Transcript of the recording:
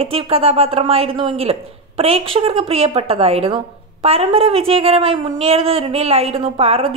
Negative കഥാപാത്രമായിരുന്നുവെങ്കിലും പ്രേക്ഷകർക്ക് പ്രിയപ്പെട്ടതായിരുന്നു. പരമ്പര വിജയകരമായി മുന്നേറുന്നതിനിടയിലായിരുന്നു പാർവതി.